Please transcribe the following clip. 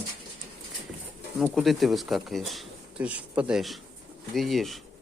Ну, куди ти вискакаєш? Ти ж впадеш. Іди їж.